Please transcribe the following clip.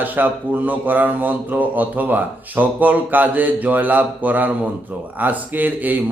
আশা পূর্ণ করার মন্ত্র অথবা সকল কাজে জয়লাভ করার মন্ত্র। আজকের এই